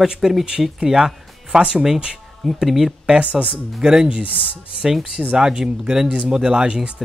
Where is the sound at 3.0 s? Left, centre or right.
Right.